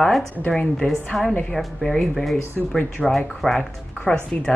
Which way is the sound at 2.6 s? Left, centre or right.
Centre.